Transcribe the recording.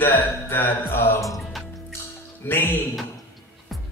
That name.